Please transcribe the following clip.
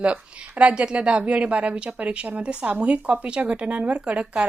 राज्यातल्या 10वी आणि 12वीच्या परीक्षांमध्ये सामूहिक कॉपीच्या घटनांवर कडक.